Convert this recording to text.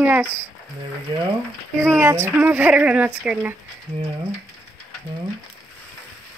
That's There we go. Using that's more better. I'm not scared now. Yeah. So.